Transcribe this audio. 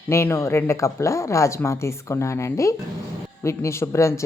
నేను 2 కప్పుల రాజ్మా తీసుకున్నానండి. వీటిని శుభ్రం.